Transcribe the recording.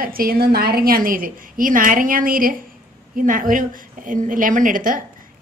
ചെയ്യുന്നത് നാരങ്ങാ നീര്. ഈ നാരങ്ങാ നീര് ഒരു ലെമൺ എടുത്ത്.